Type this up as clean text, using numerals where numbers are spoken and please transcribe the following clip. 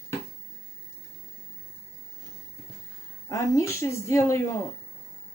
А Мише сделаю.